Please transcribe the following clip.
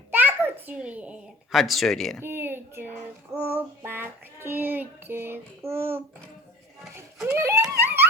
Daha söyleyelim. Hadi söyleyelim. Küçük bak küçük.